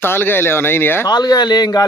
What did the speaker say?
తాలుగాయలు ఏమైనా అయినాయా? తాలుగాయలు ఏం కాలేదు.